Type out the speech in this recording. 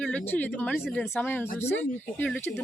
వీళ్ళు వచ్చి ఇది మనిషి లేని సమయం చూసి వీళ్ళు వచ్చి.